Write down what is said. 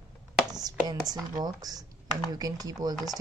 This pencil box, and you can keep all the